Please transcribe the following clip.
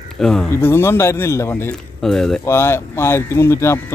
ഇതൊന്നും ഉണ്ടായിരുന്നില്ല പണ്ട്. അതെ അതെ. 1340.